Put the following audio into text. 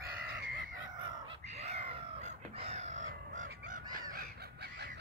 (no speech)